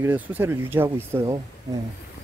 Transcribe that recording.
그래서 수세를 유지하고 있어요. 예.